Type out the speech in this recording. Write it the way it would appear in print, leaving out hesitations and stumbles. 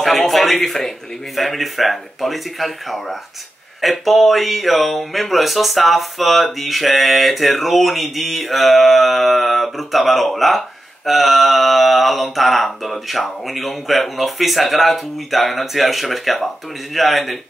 Siamo family friendly, quindi. Family friendly, politically correct. E poi un membro del suo staff dice terroni di brutta parola, allontanandolo, diciamo. Quindi comunque un'offesa gratuita che non si capisce perché ha fatto. Quindi sinceramente.